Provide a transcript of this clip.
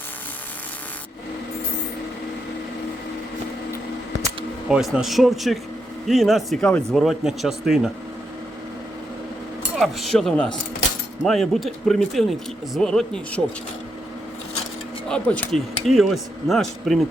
Ось наш шовчик, і нас цікавить зворотня частина. Оп, що там у нас? Має бути примітивний такий зворотній шовчик. Опачки. І ось наш примітивний.